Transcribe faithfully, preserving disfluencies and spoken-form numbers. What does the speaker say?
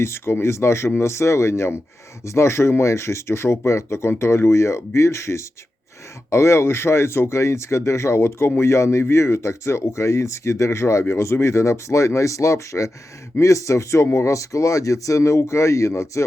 Військом і з нашим населенням, з нашою меншістю, що вперто контролює більшість. Але лишається українська держава. От кому я не вірю, так це українській державі. Розумієте, найслабше місце в цьому розкладі — це не Україна, це